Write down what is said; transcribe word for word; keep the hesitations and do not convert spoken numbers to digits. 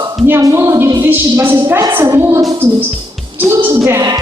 Дня молоді дві тисячі двадцять п'ять – це молодь тут. Тут де?